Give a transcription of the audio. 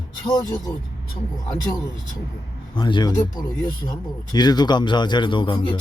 채워줘도 천국, 안 채워줘도 천국. 아니죠. 무대뽀로 예수 한 번으로 천국. 이래도 감사, 저래도 감사.